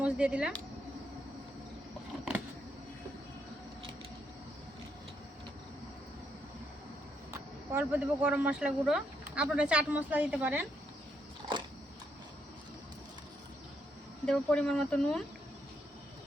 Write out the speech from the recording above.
দিয়ে দিলাম। অল্প দেবো গরম মশলা গুঁড়ো, আপনারা চাট মশলা দিতে পারেন। দেবো পরিমাণ মতো নুন।